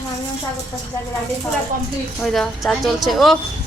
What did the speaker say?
ওই দাও চা চলছে। ও।